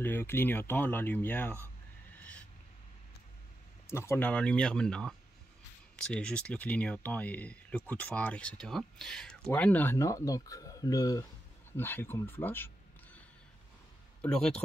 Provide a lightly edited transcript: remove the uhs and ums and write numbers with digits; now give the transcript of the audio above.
Le clignotant, la lumière. Donc on a la lumière maintenant. C'est juste le clignotant et le coup de phare, etc. وعندنا هنا donc le نحي لكم ال flash, le rétro.